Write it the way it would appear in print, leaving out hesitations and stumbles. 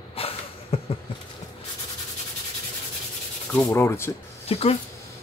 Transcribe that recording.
그거 뭐라 그랬지? 티끌?